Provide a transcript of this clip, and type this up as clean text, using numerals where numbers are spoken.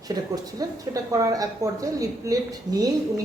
সেটা করছিলেন। সেটা করার এক পর্যায়ে লিফলেট নিয়েই উনি